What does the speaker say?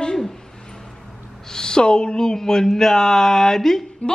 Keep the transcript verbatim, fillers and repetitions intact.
You. Soluminati.